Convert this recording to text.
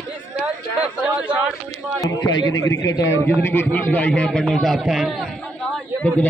शायकीन cricket और जितनी भी टीम्स आई हैं, bundles of thanks.